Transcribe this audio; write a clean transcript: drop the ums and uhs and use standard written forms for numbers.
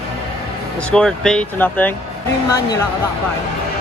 The score is B to nothing. New manual out of that bank.